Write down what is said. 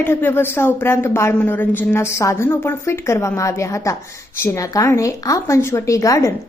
બેઠક વ્યવસ્થા ઉપરાંત બાળ મનોરંજનના સાધનો પણ ફિટ કરવામાં આવ્યા હતા, જેના કારણે આ પંચવટી ગાર્ડન.